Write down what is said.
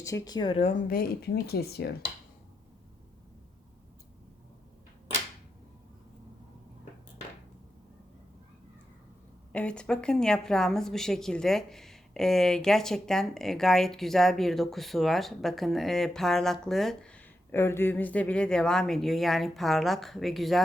Çekiyorum ve ipimi kesiyorum. Evet, bakın yaprağımız bu şekilde. Gerçekten gayet güzel bir dokusu var. Bakın parlaklığı ördüğümüzde bile devam ediyor. Yani parlak ve güzel.